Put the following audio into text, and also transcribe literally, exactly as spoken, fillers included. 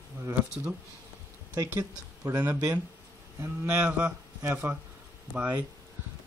What you have to do, take it, put it in a bin, and never ever buy.